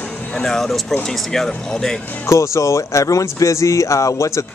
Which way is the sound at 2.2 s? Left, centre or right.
Left.